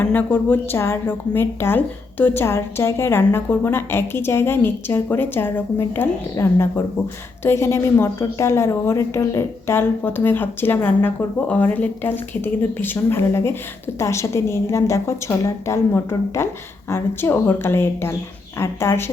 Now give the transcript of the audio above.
রান্না করব 4 রকমের ডাল। তো 4 জায়গায় রান্না করব না, একই জায়গায় মিক্সচার করে 4 রকমের ডাল রান্না করব। তো এখানে আমি মটর ডাল আর অড়হরের ডাল প্রথমে ভাবছিলাম রান্না করব। অড়হরের ডাল খেতে কিন্তু ভীষণ ভালো লাগে। তো তার সাথে নিয়ে নিলাম দেখো ছোলার ডাল, মটর ডাল আর হচ্ছে ওহর কালাইয়ের ডাল। আর তার সাথে।